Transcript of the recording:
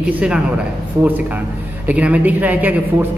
किसके कारण हो रहा है, फोर्स के कारण। लेकिन हमें दिख रहा है क्या कि फोर्स।